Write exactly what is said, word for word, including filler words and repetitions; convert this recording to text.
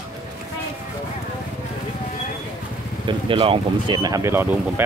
เดี๋ยวรอของผมเสร็จนะครับเดี๋ยวรอดูของผมแป๊บ